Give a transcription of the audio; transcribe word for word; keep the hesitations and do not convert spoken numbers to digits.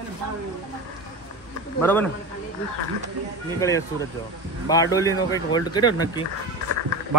બરાબર ને? નીકળીએ સુરત જવા. બારડોલીનો કંઈક હોલ્ડ કર્યો નક્કી.